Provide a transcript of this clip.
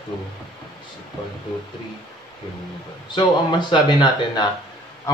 2 is equal to 3 kilonewton. So, ang masasabi natin na ang